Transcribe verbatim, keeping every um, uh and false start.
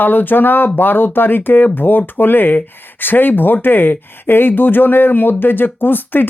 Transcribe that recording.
আলোচনা, বারো তারিখে ভোট হলে সেই ভোটে এই দুজনের মধ্যে যে কুস্তি।